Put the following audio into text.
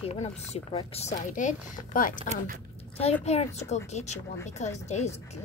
And I'm super excited. But tell your parents to go get you one because they's good.